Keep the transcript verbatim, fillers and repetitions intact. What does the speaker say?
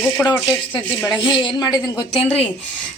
ಕೂಡ ಹೊಟ್ಟೆ ಹಸ್ತೈತಿ. ಬೆಳಗ್ಗೆ ಏನು ಮಾಡಿದ್ದೀನಿ ಗೊತ್ತೇನ್ರಿ?